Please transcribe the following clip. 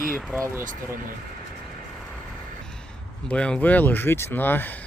Правої сторони. BMW лежить на